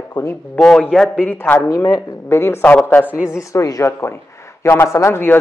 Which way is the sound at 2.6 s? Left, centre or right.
Left.